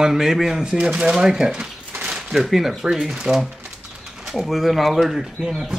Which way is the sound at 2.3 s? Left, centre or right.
Centre.